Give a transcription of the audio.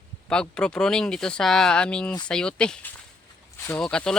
Pagpro-pruning dito sa aming sayote. So katulad